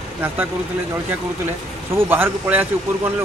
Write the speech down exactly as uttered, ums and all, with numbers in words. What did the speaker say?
ନାସ୍ତା କରୁଥିଲେ, ଜଳଖିଆ କରୁଥିଲେ, ସବୁ ବାହାରକୁ ପଳେଇ ଆସି ଉପରକୁ ଆଣିଲେ।